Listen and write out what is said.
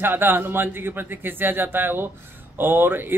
ज़्यादा हनुमान जी के प्रति खिसिया जाता है वो। और।